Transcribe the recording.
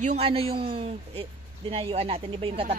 Yung ano yung dinayuan natin, di ba yung katabi?